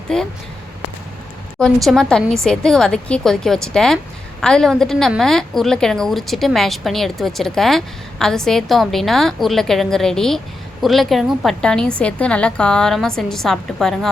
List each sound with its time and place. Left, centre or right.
0.1 s a woman's voice: centre
1.5 s a woman's voice: centre